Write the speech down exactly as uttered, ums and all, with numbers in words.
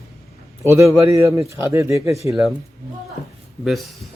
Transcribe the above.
ওদের বাড়ি আমি ছাদে দেখেছিলাম, বেশ।